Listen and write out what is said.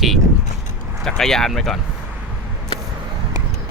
ขี่ จักรยานไปก่อน